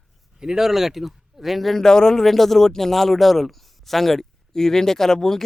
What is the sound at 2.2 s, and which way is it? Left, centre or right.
A man's voice, centre.